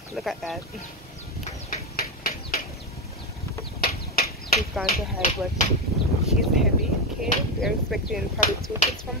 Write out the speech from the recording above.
Look at that. She's gone to hide, but she's heavy. Okay, we're expecting probably 2 kids from